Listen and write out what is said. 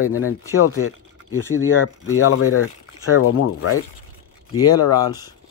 And then tilt it. You see the elevator servo move, right? The ailerons.